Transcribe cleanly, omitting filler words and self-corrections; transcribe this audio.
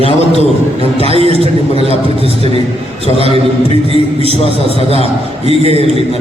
ಯಾವತ್ತು ನನ್ನ ತಾಯಿಯಷ್ಟೇ ನಿಮ್ಮನ್ನೆಲ್ಲ ಪ್ರೀತಿಸ್ತೀನಿ. ಸೊ ಹಾಗಾಗಿ ನಿಮ್ಮ ಪ್ರೀತಿ, ವಿಶ್ವಾಸ ಸದಾ ಹೀಗೆ ಇರಲಿ.